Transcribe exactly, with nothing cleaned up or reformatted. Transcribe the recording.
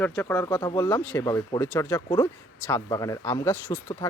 পরিচর্যা করার কথা বললাম সেভাবে পরিচর্যা করুন, ছাদ বাগানের আম গাছ সুস্থ থাকবে।